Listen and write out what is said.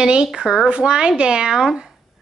Curved line down.